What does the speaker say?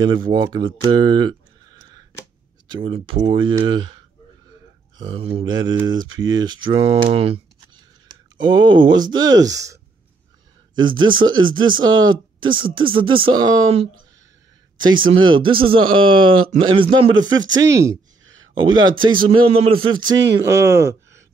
Kenneth Walker the third. Jordan Poyer. I don't know who that is. Pierre Strong. Oh, what's this? Is this Taysom Hill? This is a and it's number to 15. Oh, we got Taysom Hill number to 15.